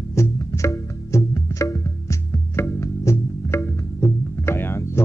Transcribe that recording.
I answer.